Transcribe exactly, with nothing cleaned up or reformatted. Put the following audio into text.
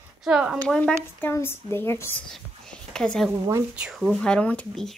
So I'm going back downstairs because I want to. I don't want to be here.